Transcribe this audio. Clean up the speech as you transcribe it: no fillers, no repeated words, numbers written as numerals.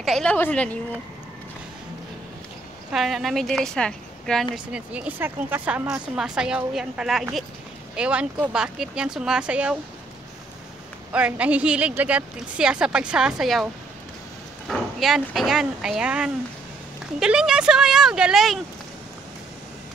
Kailaw ba sila nimo? Para na namin diri sa Grand Residence. Yung isa kong kasama, sumasayaw yan palagi. Ewan ko bakit yan sumasayaw. Or nahihilig talaga siya sa pagsasayaw. Yan, ayan, ayan. Galing nga sumayaw, galing.